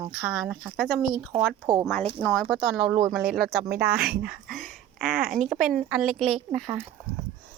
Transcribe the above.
งคานะคะ ก็จะมีคอสโผล่มาเล็กน้อยเพราะตอนเราโรยเมล็ดเราจำไม่ได้นะคะ อันนี้ก็เป็นอันเล็กๆนะคะ